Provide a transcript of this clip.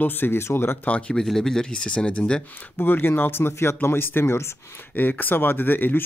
Loss seviyesi olarak takip edilebilir hisse senedinde. Bu bölgenin altında fiyatlama istemiyoruz. Kısa vadede 53